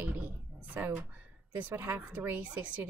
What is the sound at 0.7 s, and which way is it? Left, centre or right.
A woman's voice, right.